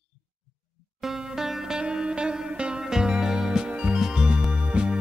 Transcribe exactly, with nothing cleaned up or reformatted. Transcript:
(no speech)